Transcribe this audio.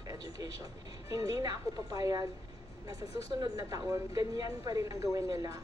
Education. Hindi na ako papayag na sa susunod na taon, ganyan pa rin ang gawin nila.